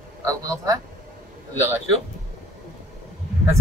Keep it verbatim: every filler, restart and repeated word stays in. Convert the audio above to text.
اضغطها اللغة، شوف.